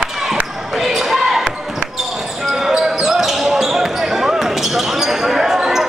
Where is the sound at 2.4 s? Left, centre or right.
Centre.